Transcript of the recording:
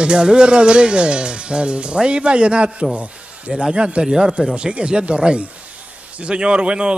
Luis Rodríguez, el rey vallenato del año anterior, pero sigue siendo rey. Sí, señor. Bueno.